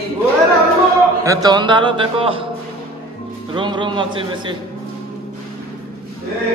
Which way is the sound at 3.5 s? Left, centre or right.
Centre.